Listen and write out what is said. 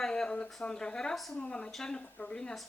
Олександра Герасимова, начальник управління з